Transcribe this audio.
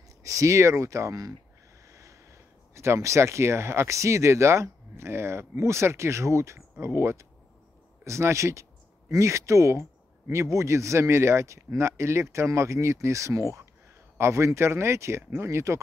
Серу там, там всякие оксиды, да, мусорки жгут, вот. Значит, никто не будет замерять на электромагнитный смог. А в интернете, ну не только